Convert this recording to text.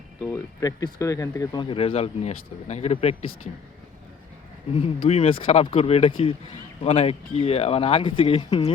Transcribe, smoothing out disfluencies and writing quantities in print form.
তো প্র্যাকটিস করে এখান থেকে তোমাকে রেজাল্ট নিয়ে আসতে হবে, নাকি এটা practice team 2 match খারাপ করবে, এটা কি মানে আগে থেকে।